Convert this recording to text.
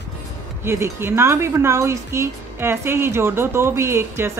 ये देखिए, ना भी बनाओ इसकी, ऐसे ही जोड़ दो तो भी एक जैसा।